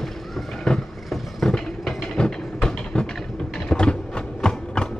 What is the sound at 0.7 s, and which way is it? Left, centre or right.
Vehicle, centre.